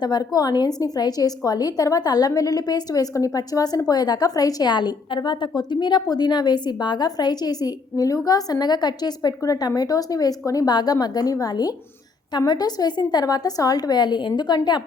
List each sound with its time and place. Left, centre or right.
0.0 s a woman's voice: left
9.4 s a woman's voice: left